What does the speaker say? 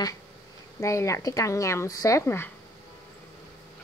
Đây là cái căn nhà mình xếp nè.